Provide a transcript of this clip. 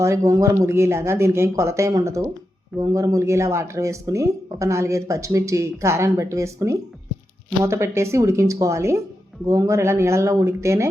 గోంగూర ములిగేలాగా, దీనికి ఏం కొలత ఏమి ఉండదు. గోంగూర ములిగేలా వాటర్ వేసుకుని ఒక 4-5 పచ్చిమిర్చి కారాన్ని బట్టి వేసుకుని మూత పెట్టేసి ఉడికించుకోవాలి. గోంగూర ఇలా నీళ్ళల్లో ఉడికితేనే.